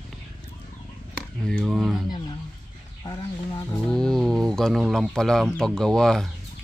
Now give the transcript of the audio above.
Ayun. Ganyan lang. Parang gumagawa. Oo, ganun lang pala ang paggawa.